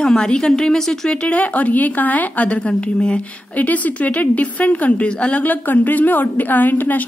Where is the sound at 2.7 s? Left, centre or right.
Left.